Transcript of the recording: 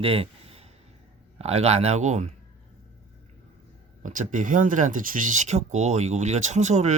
이거 안 하고 어차피 회원들한테 주지시켰고 이거 우리가 청소를.